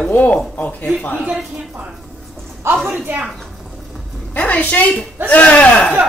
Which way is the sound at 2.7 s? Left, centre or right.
Right.